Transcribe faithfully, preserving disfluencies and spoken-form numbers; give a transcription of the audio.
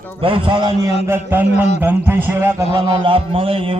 ગૌશાળાની અંદર તન મન ધનથી સેવા કરવાનો લાભ મળે.